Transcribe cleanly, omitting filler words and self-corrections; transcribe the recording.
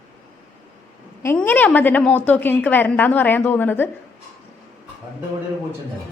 എങ്ങനെയാ അമ്മ ഇതിന്റെ മുഖത്ത് നോക്കി നിങ്ങൾക്ക് വരണ്ടാന്ന് പറയാൻ തോന്നുന്നത്? പണ്ട് ഇവിടെ ഒരു പൂച്ച ഉണ്ടായിരുന്നു.